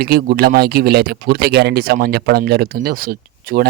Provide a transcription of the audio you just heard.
గుడ్లమాయికి వీళ్ళైతే పూర్తి గ్యారంటీ ఇస్తామని చెప్పడం జరుగుతుంది. సో చూడండి.